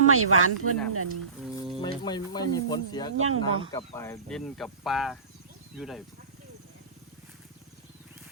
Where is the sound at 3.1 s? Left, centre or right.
Right.